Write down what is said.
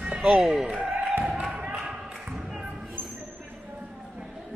Oh.